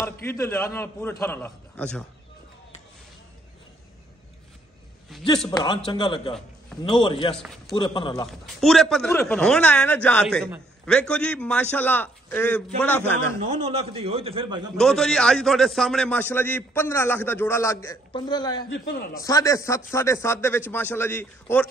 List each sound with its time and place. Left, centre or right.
0.0 s a man's voice: centre
5.1 s a sound: centre
5.5 s a man's voice: centre
7.3 s a man's voice: centre
7.7 s a man's voice: centre
8.3 s a man's voice: centre
13.4 s a man's voice: right
14.8 s a man's voice: centre
18.7 s a man's voice: left
19.2 s a man's voice: centre